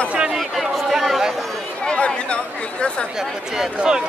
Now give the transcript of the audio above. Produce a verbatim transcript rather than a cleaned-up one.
はい、みんないらっしゃい。じゃあこっちへ。